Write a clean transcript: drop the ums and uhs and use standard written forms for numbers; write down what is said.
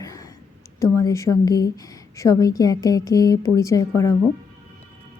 তোমাদের সঙ্গে সবাইকে একে একে পরিচয় করাবো।